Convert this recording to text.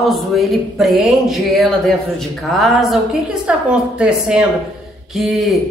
Ele prende ela dentro de casa. O que que está acontecendo que